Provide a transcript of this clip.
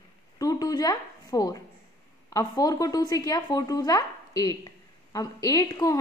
2 2 जा 4। अब 4 को 2 से किया, 4 2 जा 8। अब 8 को।